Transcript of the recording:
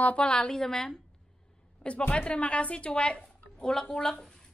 Apa lali sampean? Wis pokoknya terima kasih cuek ulek-ulek.